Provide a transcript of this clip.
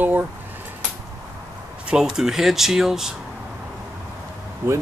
Flow through head shields.